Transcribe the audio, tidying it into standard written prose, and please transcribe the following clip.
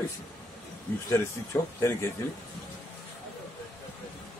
Müşterisi çok, tenekecilik.